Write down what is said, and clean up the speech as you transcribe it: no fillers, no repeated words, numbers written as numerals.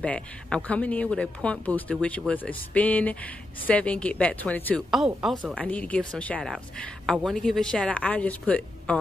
Back. I'm coming in with a point booster, which was a spend 7, get back 22. Oh, also, I need to give some shout outs. I want to give a shout out. I just put